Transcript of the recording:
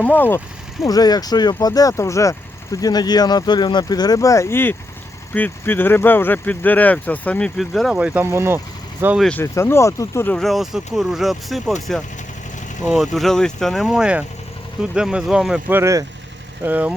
Мало. Ну, вже якщо його паде, то вже тоді Надія Анатоліївна підгребе і підгребе вже під деревця, самі під дерева, і там воно залишиться. Ну, а тут теж вже осокор вже обсипався, от, вже листя немає. Тут, де ми з вами.